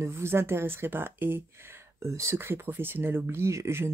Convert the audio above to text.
Ne vous intéresserait pas et secret professionnel oblige, je